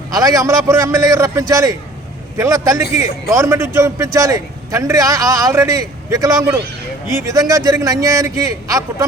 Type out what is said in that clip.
అలాగే అమలాపురం ఎమ్మెల్యే గారు రప్పించాలి. పిల్ల తల్లికి గవర్నమెంట్ ఉద్యోగం ఇప్పించాలి. తండ్రి ఆల్రెడీ వికలాంగుడు. ఈ విధంగా జరిగిన అన్యాయానికి ఆ కుటుంబ.